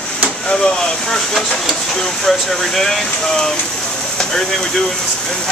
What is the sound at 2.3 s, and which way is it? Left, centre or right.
Speech, centre.